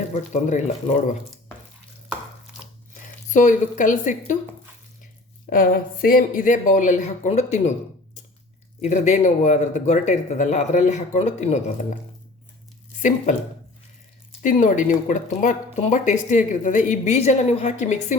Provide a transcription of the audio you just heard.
But ತೊಂದರೆ ಇಲ್ಲ, ನೋಡುವ. ಸೊ ಇದು ಕಲಸಿಟ್ಟು ಸೇಮ್ ಇದೇ ಬೌಲಲ್ಲಿ ಹಾಕ್ಕೊಂಡು ತಿನ್ನೋದು. ಇದ್ರದ್ದೇನು ಅದರದ್ದು ಗೊರಟೆ ಇರ್ತದಲ್ಲ, ಅದರಲ್ಲಿ ಹಾಕ್ಕೊಂಡು ತಿನ್ನೋದು ಅದನ್ನು. ಸಿಂಪಲ್. ತಿಂದು ನೋಡಿ ನೀವು ಕೂಡ, ತುಂಬ ತುಂಬ ಟೇಸ್ಟಿಯಾಗಿರ್ತದೆ. ಈ ಬೀಜ ಎಲ್ಲ ನೀವು ಹಾಕಿ ಮಿಕ್ಸಿ.